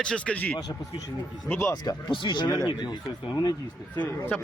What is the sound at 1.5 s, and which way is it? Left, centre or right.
Speech, left.